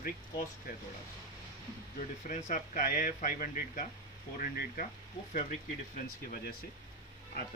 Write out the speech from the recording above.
Fabric cost है थोड़ा सा, जो डिफरेंस आपका आया है 500 का, 400 का, वो फैब्रिक की डिफरेंस की वजह से आता।